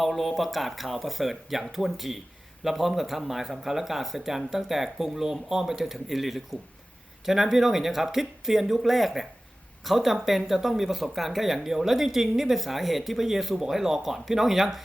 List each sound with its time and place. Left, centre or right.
0.0 s speech: centre